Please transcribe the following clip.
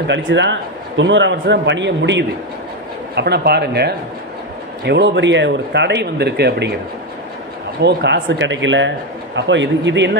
கழிச்சு தான் 90ஆம் வருஷம் தான் பணியை முடியுது. அப்படின்னா பாருங்கள் எவ்வளோ பெரிய ஒரு தடை வந்திருக்கு அப்படிங்கிறது. அப்போது காசு கிடைக்கல. அப்போ இது என்ன?